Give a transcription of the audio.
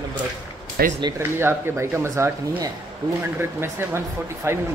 Number. Guys literally आपके भाई का मजाक नहीं है, 200 में से 145 नंबर।